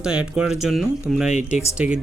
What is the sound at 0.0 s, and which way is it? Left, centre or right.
Speech, centre.